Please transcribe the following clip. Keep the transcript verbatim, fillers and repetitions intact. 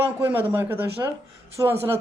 Soğan koymadım arkadaşlar. Soğan salata.